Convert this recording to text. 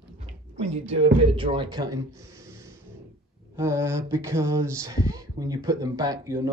When you do a bit of dry cutting, because when you put them back, you're not